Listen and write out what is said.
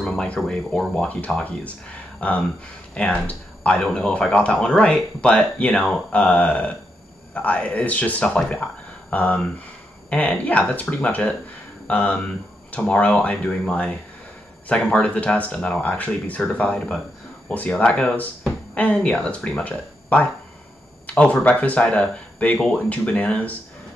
From a microwave or walkie-talkies. And I don't know if I got that one right, but you know, it's just stuff like that. And yeah, that's pretty much it. Tomorrow I'm doing my second part of the test, and then I'll actually be certified, but we'll see how that goes. And yeah, that's pretty much it. Bye. Oh, for breakfast I had a bagel and 2 bananas.